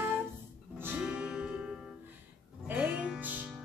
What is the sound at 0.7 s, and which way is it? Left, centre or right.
Music, right.